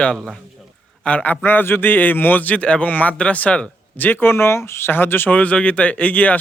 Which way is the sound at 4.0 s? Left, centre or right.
Left.